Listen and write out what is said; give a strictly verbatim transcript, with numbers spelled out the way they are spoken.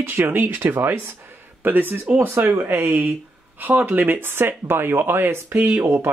On each device, but this is also a hard limit set by your I S P or by